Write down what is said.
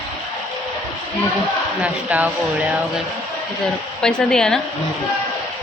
बघू, नाश्ता, गोळ्या वगैरे. जर पैसा दिया ना.